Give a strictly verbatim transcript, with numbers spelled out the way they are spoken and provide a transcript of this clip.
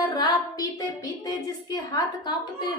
शराब पीते पीते जिसके हाथ कांपते।